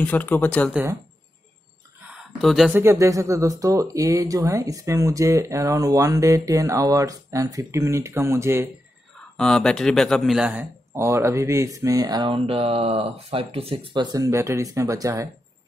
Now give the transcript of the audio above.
Shot के ऊपर चलते हैं। तो जैसे कि आप देख सकते हैं दोस्तों, ये जो है इसमें मुझे around 1 day 10 hours and 50 minute का मुझे बैटरी बैकअप मिला है और अभी भी इसमें around 5 to 6% battery इसमें बचा है।